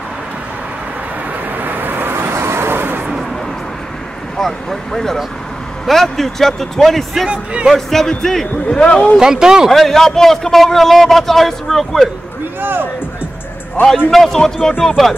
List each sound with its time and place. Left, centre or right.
1.6 s vehicle: right
4.4 s vehicle: centre
5.9 s a man's voice: centre
9.2 s speech: centre
9.7 s a man's voice: centre
13.8 s a man's voice: left
14.1 s speech: centre